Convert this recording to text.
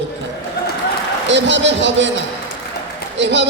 এভাবে হবে না, এভাবে।